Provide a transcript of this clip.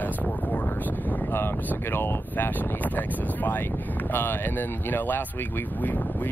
Four quarters, just a good old-fashioned East Texas fight. And then, you know, last week we